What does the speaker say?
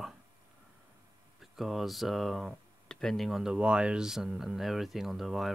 because depending on the wires and everything on the wire.